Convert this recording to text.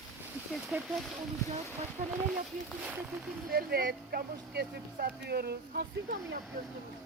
İşte sepet olacak. Başka neler yapıyorsunuz sepetin dışında? Sepet, kamış kesip satıyoruz. Kasırga mı yapıyorsunuz?